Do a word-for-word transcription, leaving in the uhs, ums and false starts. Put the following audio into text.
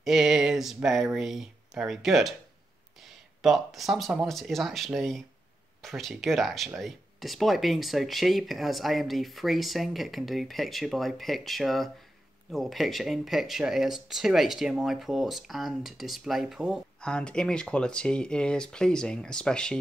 is very, very good. But the Samsung monitor is actually pretty good, actually. Despite being so cheap, it has A M D FreeSync, it can do picture by picture or picture in picture. It has two H D M I ports and DisplayPort, and image quality is pleasing, especially